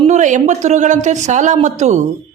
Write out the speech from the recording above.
380 ರುಗಳಂತೆ ಸಾಲ ಮತ್ತು.